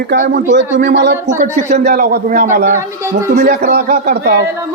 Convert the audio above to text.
काय म्हणतोय, तुम्ही मला फुकट शिक्षण द्यायला का तुम्ही आम्हाला? मग तुम्ही लेकराला का काढता?